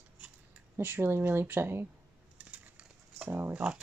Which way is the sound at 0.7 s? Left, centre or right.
Right.